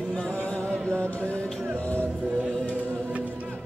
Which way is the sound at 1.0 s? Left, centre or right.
Left.